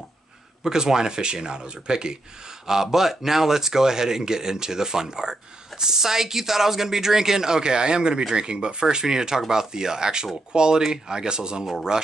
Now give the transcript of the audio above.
Because wine aficionados are picky. But now let's go ahead and get into the fun part. Psych, you thought I was going to be drinking? Okay, I am going to be drinking, but first we need to talk about the actual quality. I guess I was in a little rush.